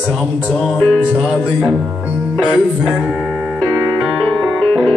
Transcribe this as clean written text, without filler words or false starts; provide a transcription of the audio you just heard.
Sometimes hardly moving.